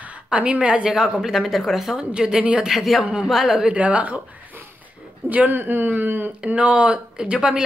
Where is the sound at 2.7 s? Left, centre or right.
Centre.